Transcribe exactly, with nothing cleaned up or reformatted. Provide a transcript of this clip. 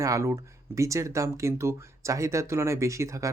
আলুর বীজের দাম কিন্তু চাহিদার তুলনায় বেশি থাকার।